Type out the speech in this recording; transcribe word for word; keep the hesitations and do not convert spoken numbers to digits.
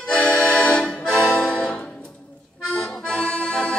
(no speech)